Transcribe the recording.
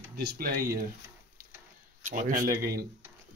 Displayer. Man kan lägga in.